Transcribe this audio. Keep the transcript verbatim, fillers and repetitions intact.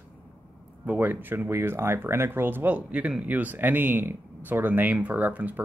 But wait, shouldn't we use I for integrals? Well, you can use any sort of name for reference purposes.